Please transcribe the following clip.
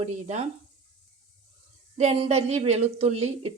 പൊടിയിടാം. 2 അല്ലി വെളുത്തുള്ളി.